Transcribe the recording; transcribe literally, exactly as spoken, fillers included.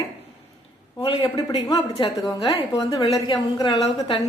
உங்களுக்கு எப்படி பிடிக்குமோ அப்படி சேர்த்துக்கோங்க. இப்போ வந்து வெள்ளரிக்காய் முங்குற அளவுக்கு தண்ணி.